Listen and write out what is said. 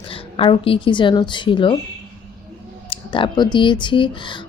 আরও কী কী যেন ছিল। তারপর দিয়েছি।